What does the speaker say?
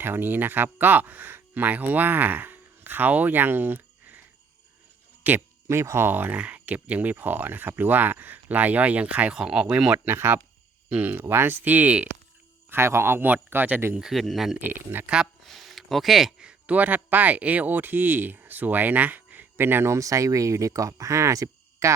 แถวนี้นะครับ ก็หมายความว่าเขายัง เก็บไม่พอนะ เก็บยังไม่พอนะครับ หรือว่ารายย่อยยังคายของออกไม่หมดนะครับ วันที่ คายของออกหมดก็จะดึงขึ้นนั่นเองนะครับ โอเค ตัวถัดไป AOT สวยนะ เป็นแนวโน้ม sideway อยู่ในกรอบ